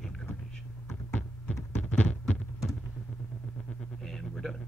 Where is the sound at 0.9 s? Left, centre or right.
Left.